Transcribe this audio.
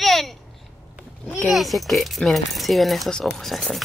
Que dice que, miren, si ven esos ojos, ahí están.